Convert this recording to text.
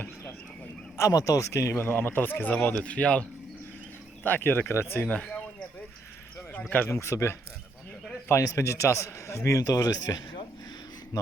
Amatorskie, niech będą amatorskie zawody trial. Takie rekreacyjne, żeby każdy mógł sobie fajnie spędzić czas w miłym towarzystwie.